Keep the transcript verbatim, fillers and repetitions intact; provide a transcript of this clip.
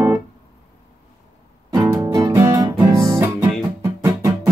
S, mi.